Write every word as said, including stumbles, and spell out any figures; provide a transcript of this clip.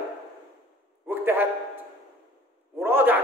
واجتهدت وراضي عن.